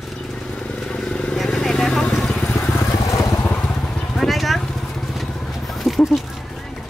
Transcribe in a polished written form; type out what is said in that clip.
Nhận cái này ra không? Qua đây con.